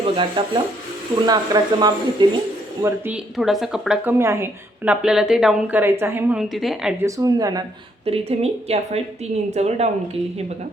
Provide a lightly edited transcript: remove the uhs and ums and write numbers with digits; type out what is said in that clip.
बघा, आता आपलं पूर्ण आकाराचं माप घेते मी. वरती थोडासा कपडा कमी आहे, पण आपल्याला ते डाऊन करायचं आहे म्हणून तिथे ॲडजस्ट होऊन जाणार. तर इथे मी कॅप हाईट 3 इंचावर डाऊन केली. हे बघा.